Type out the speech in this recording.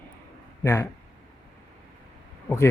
นะ โอเค